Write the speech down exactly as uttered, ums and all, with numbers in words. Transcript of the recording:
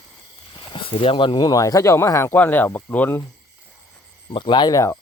แสดงว่าหนูหน่อยเขาเจ้ามาห่างก้อนแล้ว บักโดน บักหลายแล้ว